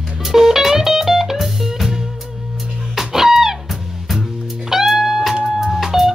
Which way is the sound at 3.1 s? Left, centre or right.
Centre.